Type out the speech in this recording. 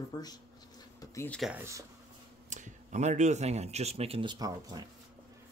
But these guys, I'm going to do a thing on just making this power plant.